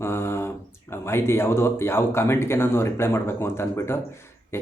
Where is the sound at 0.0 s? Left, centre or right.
Left.